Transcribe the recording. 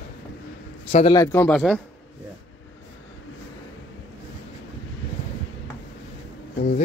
Satellite compass, eh? Yeah. And